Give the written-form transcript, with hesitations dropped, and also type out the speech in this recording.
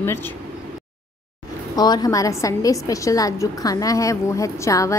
मिर्च। और हमारा संडे स्पेशल आज जो खाना है वो है चावल।